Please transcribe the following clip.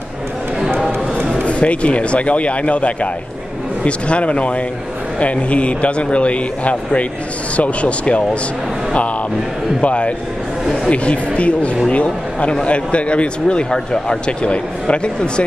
Faking it. It's like, oh yeah, I know that guy. He's kind of annoying, and he doesn't really have great social skills, but he feels real. I don't know. I mean, it's really hard to articulate, but I think the same.